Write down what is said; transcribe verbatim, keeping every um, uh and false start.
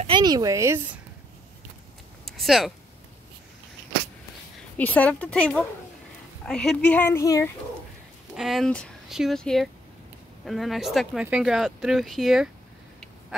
Anyways, so we set up the table. I hid behind here, and she was here, and then I stuck my finger out through here.